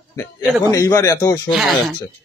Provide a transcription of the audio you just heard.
এখন এইবার এত শোর পাওয়া যাচ্ছে।